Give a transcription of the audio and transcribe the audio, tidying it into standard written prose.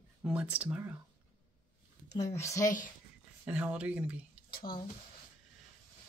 And what's tomorrow? My birthday. And how old are you going to be? 12.